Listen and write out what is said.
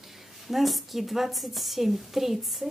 Носки 27-30.